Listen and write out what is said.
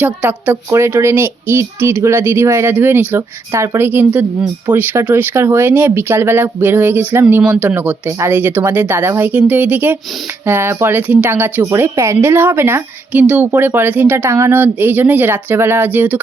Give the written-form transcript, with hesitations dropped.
ঝক তক তক করে টোরে নিয়ে ইট টিটগুলো দিদিভাইরা ধুয়ে নিয়েছিলো। তারপরে কিন্তু পরিষ্কার টরিষ্কার হয়ে নিয়ে বিকালবেলা বের হয়ে গেছিলাম নিমন্ত্রণ করতে। আর এই যে তোমাদের দাদাভাই কিন্তু এইদিকে পলিথিন টাঙাচ্ছে উপরে, প্যান্ডেল হবে না কিন্তু উপরে পলিথিনটা টাঙানো এই জন্যই যে রাত্রেবেলা যেহেতু।